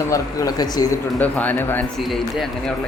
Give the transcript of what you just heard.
വർക്കുകളൊക്കെ ചെയ്തിട്ടുണ്ട്. Fan, fancy light, അങ്ങനെയുള്ള.